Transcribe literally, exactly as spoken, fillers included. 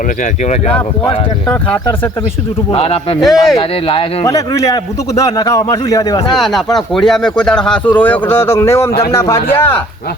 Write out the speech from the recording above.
એટલે આ પોચ ટ્રેક્ટર ખાતર છે, તમે શું જૂઠું બોલો? ના ના, પણ મેં મારા દાદે લાયા છે ને. ભલે કર્યું લે, ભૂતું દહ નખાવ, અમારે શું લેવા દેવા છે? ના ના, પણ કોડિયા મેં કોઈ દાડો હાસુ રોયો કરતો તો નહીં, આમ જમના ફાટ્યા. હા.